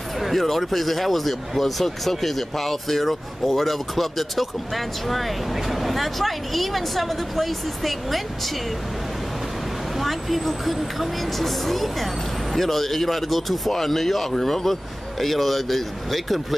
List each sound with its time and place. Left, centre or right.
0.2 s speech: centre
9.9 s speech: centre